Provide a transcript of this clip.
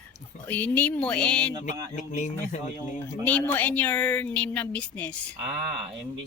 Yung name mo and Yung Nickname. Business o yung Name mo and your name ng business. Ah, yung.